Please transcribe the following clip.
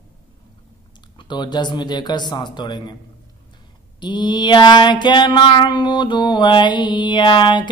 तो जज़्म देकर सांस तोड़ेंगे। इय्याक नअबुदु व इय्याक।